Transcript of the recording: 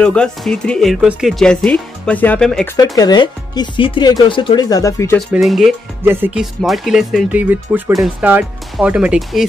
होगा C3 Aircross के जैसे ही, बस यहाँ पे हम एक्सपेक्ट कर रहे हैं कि C3 Aircross से थोड़े ज्यादा फीचर्स मिलेंगे, जैसे कि smart keyless entry with push button start, automatic AC।